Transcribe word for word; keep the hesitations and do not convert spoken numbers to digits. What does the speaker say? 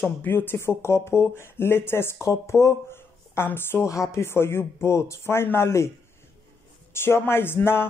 Beautiful couple, latest couple. I'm so happy for you both. Finally, Chioma is now.